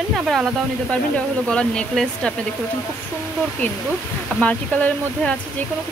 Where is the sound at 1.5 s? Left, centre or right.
Centre.